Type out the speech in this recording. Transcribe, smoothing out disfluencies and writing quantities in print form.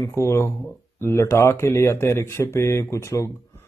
इनको लटा के ले आते हैं रिक्शे पे, कुछ लोग।